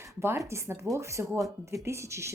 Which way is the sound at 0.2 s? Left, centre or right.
Right.